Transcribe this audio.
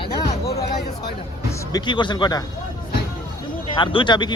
বিক্রি করছেন কয়টা? আর দুইটা বিক্রি।